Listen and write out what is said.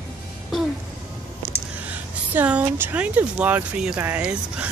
So I'm trying to vlog for you guys,